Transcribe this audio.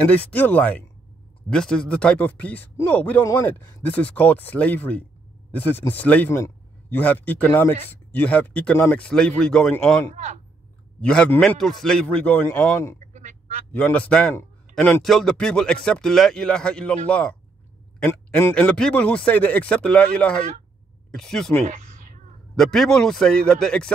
And they're still lying. This is the type of peace? No, we don't want it. This is called slavery. This is enslavement. You have economic slavery going on. You have mental slavery going on. You understand? And until the people accept La ilaha illallah, and the people who say they accept La ilaha, excuse me, the people who say that they accept